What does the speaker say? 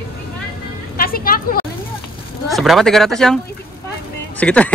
Kasih ke aku. Seberapa 300 yang? Segitu.